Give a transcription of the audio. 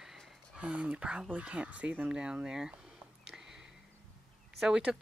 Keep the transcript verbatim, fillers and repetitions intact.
And you probably can't see them down there. So we took